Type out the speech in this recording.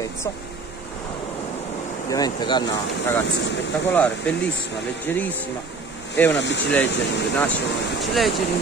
Ovviamente canna, ragazzi, spettacolare, bellissima, leggerissima. È una bici ledgering, nasce come bici ledgering.